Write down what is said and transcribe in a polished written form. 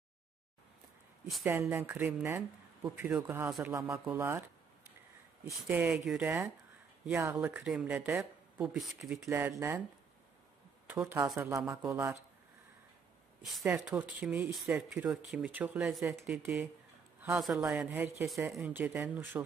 İstənilən kremlə bu piroqu hazırlamaq olar. İstəyə görə yağlı kremlə də bu biskvitlərlə tort hazırlamaq olar. İstər tort kimi, istər piroq kimi çox ləzzətlidir. Hazırlayan hər kəsə öncədən nuş olsun.